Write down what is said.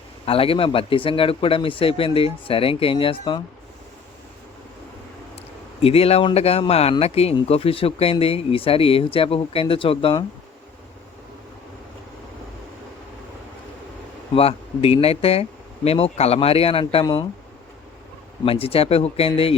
అలాగే మా బత్తీసం గడుపు కూడా మిస్ అయిపోయింది. సరే ఇంకేం చేస్తాం. ఇది ఇలా ఉండగా మా అన్నకి ఇంకో ఫిష్ హుక్ అయింది. ఈసారి ఏ చేప హుక్ అయిందో చూద్దాం. వా, దీన్నైతే మేము కలమారి అని అంటాము. మంచి చేపే హుక్ అయింది.